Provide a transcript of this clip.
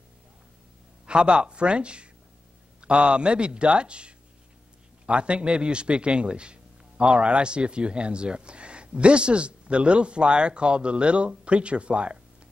How about French? Maybe Dutch? I think maybe you speak English. All right, I see a few hands there. This is the little flyer called the Little Preacher Flyer.